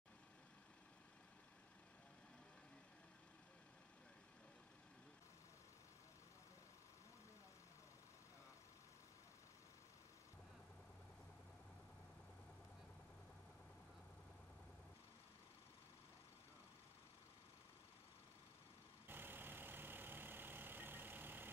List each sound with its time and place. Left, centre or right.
19.0 s vehicle: right